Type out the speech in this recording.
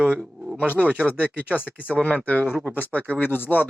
Можливо, через деякий час якісь елементи групи безпеки вийдуть з ладу.